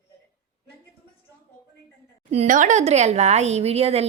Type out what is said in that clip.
ನನಗೆ ತುಂಬಾ strong opponent ಅಂತ. ನೋಡಿದ್ರಿ ಅಲ್ವಾ ಈ ವಿಡಿಯೋದಲ್ಲಿ?